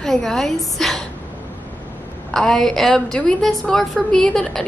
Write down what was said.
Hi guys. I am doing this more for me than